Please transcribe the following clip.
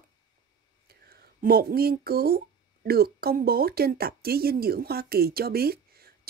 Một nghiên cứu được công bố trên tạp chí Dinh dưỡng Hoa Kỳ cho biết.